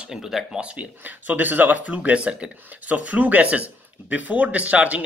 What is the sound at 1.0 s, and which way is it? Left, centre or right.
Speech, right.